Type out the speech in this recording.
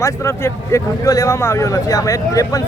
સમાજ તરફથી એક રૂપિયો લેવામાં આવ્યો નથી. આમાં એક 53.